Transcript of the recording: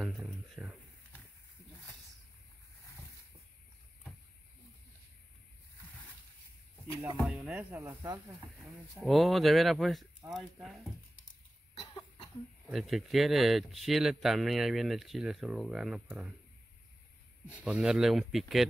Y la mayonesa, la salsa. ¿Dónde está? Oh, de veras pues. Ahí está. El que quiere chile también, ahí viene el chile, solo gana para ponerle un piquete.